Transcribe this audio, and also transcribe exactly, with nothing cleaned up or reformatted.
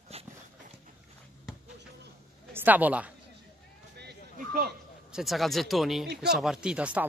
Stavola. Senza calzettoni questa partita, Stavola.